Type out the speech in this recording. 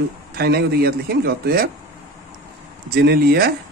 ঠাই নাই, গতিকে ইয়াত লিখিম যে অতএব জেনেলিয়া।